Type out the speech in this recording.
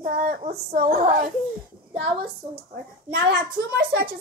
That was so hard. That was so hard. Now we have two more searches.